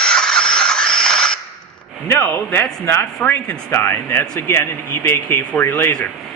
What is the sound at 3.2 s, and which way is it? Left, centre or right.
Speech, left.